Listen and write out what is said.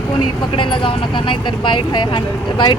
कोणी पकडायला जाऊ नका, नाहीतर बाईट आहे, बाईट.